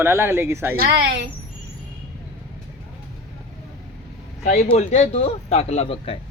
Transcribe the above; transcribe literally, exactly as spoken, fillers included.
बोलायला लागले की साई. नाही. साई बोलते तू टाकला बघ काय.